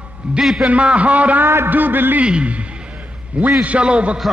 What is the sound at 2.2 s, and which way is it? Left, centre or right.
A man's voice, right.